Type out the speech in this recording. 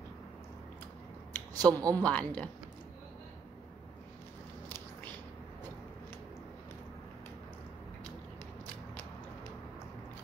ส้มอมหวานจ้ะ